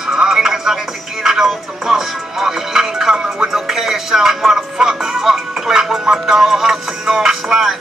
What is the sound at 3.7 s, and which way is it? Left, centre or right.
Music, centre.